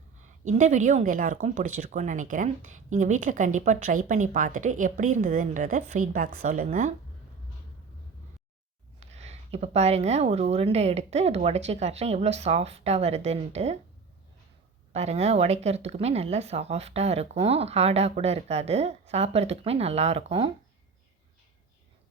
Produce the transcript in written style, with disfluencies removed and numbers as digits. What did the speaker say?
இந்த வீடியோ உங்கள் எல்லாருக்கும் பிடிச்சிருக்கும்னு நினைக்கிறேன். நீங்கள் வீட்டில் கண்டிப்பாக ட்ரை பண்ணி பார்த்துட்டு எப்படி இருந்ததுன்றதை ஃபீட்பேக் சொல்லுங்கள். இப்போ பாருங்கள், ஒரு உருண்டை எடுத்து அது உடச்சி காட்டுறேன் எவ்வளோ சாஃப்டாக வருதுன்ட்டு. பாருங்கள், உடைக்கிறதுக்குமே நல்லா சாஃப்டாக இருக்கும், ஹார்டாக கூட இருக்காது, சாப்பிட்றதுக்குமே நல்லாயிருக்கும்.